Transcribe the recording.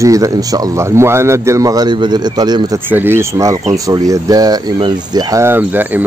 جيدة ان شاء الله. المعاناة ديال المغاربة ديال إيطاليا ما تتساليش مع القنصليه، دائما الازدحام، دائما.